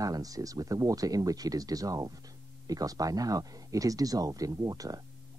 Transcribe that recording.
Balances with the water in which it is dissolved, because by now it is dissolved in water.